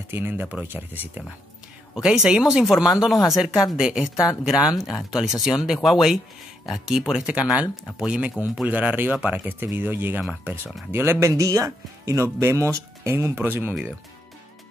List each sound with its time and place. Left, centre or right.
0.1 s speech: right
2.0 s speech: centre; by 13.7 s right